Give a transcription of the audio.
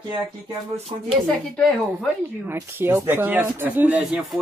Aqui que é meu esconderijo. Esse aqui tu errou, foi, Gil? Aqui é o Esse daqui, canto as colherzinhas foram.